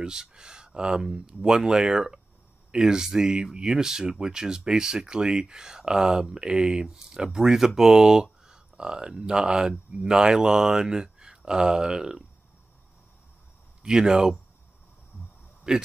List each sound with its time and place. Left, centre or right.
0.0 s speech: centre
13.8 s speech: centre
15.7 s speech: centre